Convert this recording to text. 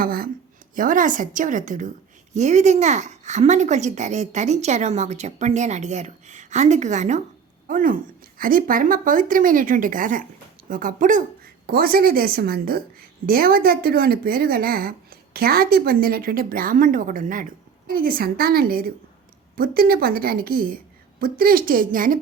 ఎవరా సత్యవ్రతుడు, ఏ విధంగా అమ్మని కొలిచి తరించారో మాకు చెప్పండి అని అడిగారు. అందుకుగాను అవును, అది పరమ పవిత్రమైనటువంటి గాథ. ఒకప్పుడు కోసల దేశమందు దేవదత్తుడు అని పేరు గల ఖ్యాతి పొందినటువంటి బ్రాహ్మణుడు ఒకడున్నాడు. ఆయనకి సంతానం లేదు. పుత్రుని పొందడానికి పుత్రేష్టి యజ్ఞాన్ని